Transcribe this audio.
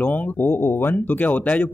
Long O1। तो क्या होता है, जो